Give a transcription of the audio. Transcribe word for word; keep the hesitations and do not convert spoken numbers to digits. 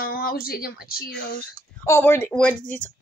I was eating my Cheetos. Oh, where where did you?